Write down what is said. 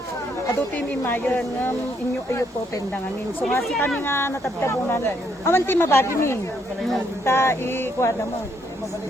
Adu ti immayen, ngem inyo ayo po penda ngamin. So nga sikami nga natabtabunan, awan ti mabagi mi. Ta ikuada mo.